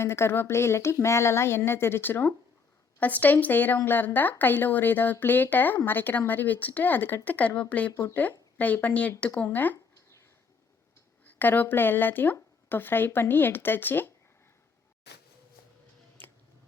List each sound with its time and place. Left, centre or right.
0.0 s a woman's voice: left
11.3 s speech: left